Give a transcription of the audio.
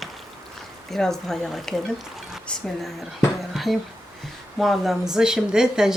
Biraz daha yağ ekledim. Bismillahirrahmanirrahim. Muallamızı şimdi tencere.